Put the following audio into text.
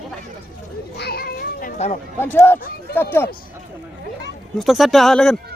Time up. Time শেষ, চারটা। মুস্তাক চারটা, হ্যাঁ লেখেন।